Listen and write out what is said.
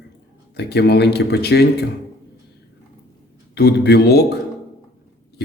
Таке маленьке печеньке. Тут білок. І